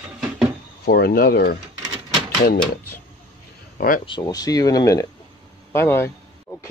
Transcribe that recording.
for another 10 minutes. All right, so we'll see you in a minute. Bye-bye.